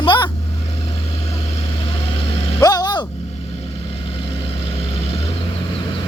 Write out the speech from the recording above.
บ่ โอ้โอ้